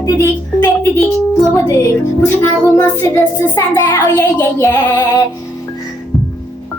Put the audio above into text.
Bekledik, bekledik, bulamadık. Bu sefer bulma sırası sende. Oh yeah yeah yeah.